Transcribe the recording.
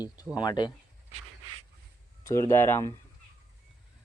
જોવા માટે જોરદાર આમ.